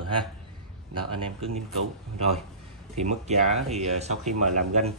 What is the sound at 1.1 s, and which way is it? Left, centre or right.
Speech, centre.